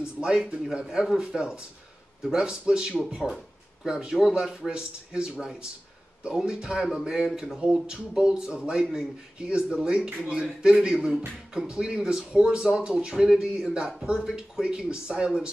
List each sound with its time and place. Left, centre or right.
0.2 s speech: centre